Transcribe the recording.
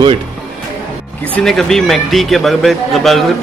Good. किसी ने कभी मैकडी के बर्गर।